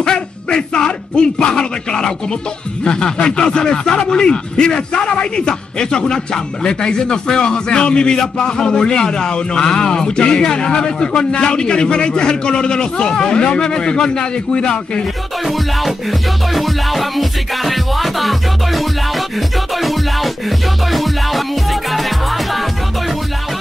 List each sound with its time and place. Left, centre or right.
0.0 s a man's voice: left
15.4 s music: centre